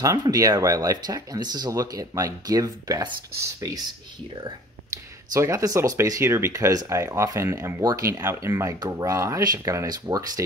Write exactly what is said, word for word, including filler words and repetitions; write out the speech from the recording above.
Tom from D I Y Life Tech, and this is a look at my GIVbest space heater. So I got this little space heater because I often am working out in my garage. I've got a nice workstation.